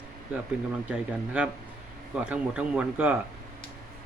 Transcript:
เพื่อเป็นกำลังใจกันนะครับ ก็ทั้งหมดทั้งมวลก็